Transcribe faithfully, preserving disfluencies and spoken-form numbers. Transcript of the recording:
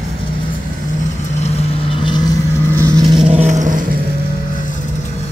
(no speech)